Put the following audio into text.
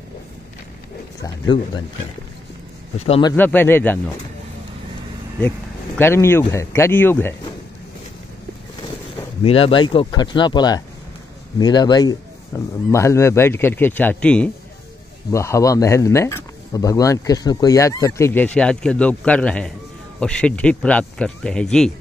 साधु बनते हैं। उसका मतलब पहले जानो। एक कर्म युग है, कलयुग है। मीराबाई को खटना पड़ा है। मीराबाई महल में बैठ करके चाहती, वह हवा महल में, और भगवान कृष्ण को याद करते जैसे आज के लोग कर रहे हैं, और सिद्धि प्राप्त करते हैं जी।